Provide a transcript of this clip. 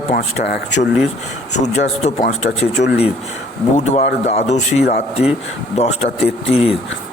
5টা 41, সূর্যাস্ত 5টা 46। বুধবার দ্বাদশী রাত্রি 10টা 33।